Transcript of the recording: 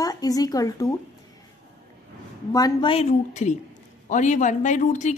Is equal to 1/√3 और ये 1/√3।